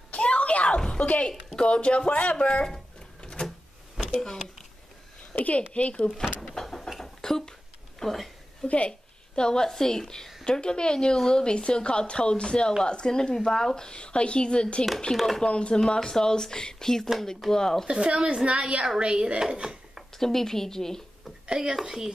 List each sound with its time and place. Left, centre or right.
0.1 s a sound: left
0.7 s music: left
1.5 s a woman's voice: left
2.7 s a sound: centre
5.3 s a woman's voice: left
5.7 s speech: left
6.6 s a sound: centre
8.0 s speech: centre
8.6 s a woman's voice: left
15.8 s speech: centre
18.0 s a woman's voice: right
20.2 s speech: centre
21.5 s speech: right